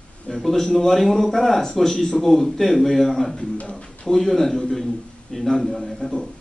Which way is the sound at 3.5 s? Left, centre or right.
Left.